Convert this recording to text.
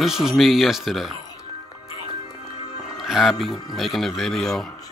This was me yesterday. Happy, making a video.